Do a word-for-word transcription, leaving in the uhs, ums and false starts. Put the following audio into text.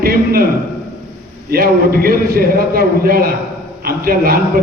टीमनं या उदगीर शहराचा उजाळा आमच्या लहानपणी.